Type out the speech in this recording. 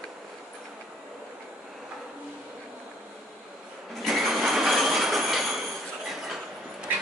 (no speech)